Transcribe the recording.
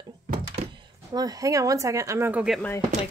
Hang on one second. I'm gonna go get my, like,